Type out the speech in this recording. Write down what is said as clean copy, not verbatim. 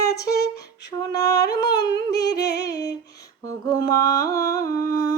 গেছে সোনার মন্দিরে, ওগো মা।